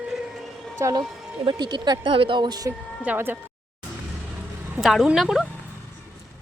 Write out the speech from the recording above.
চলো এবার টিকিট কাটতে হবে তো অবশ্যই, যাওয়া যাক। দারুণ না পুরো?